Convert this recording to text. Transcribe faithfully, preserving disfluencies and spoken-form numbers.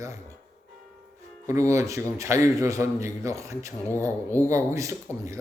이거. 그리고 지금 자유조선 얘기도 한참 오가고, 오가고 있을 겁니다.